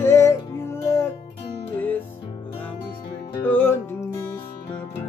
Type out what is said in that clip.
Said you looked a mess, well, I whispered underneath my breath.